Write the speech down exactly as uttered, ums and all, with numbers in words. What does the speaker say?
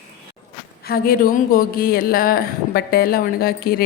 ಹಾಗೆ ರೂಮ್ಗೆ ಹೋಗಿ ಎಲ್ಲ ಬಟ್ಟೆ ಎಲ್ಲ ಒಣಗಾಕಿ.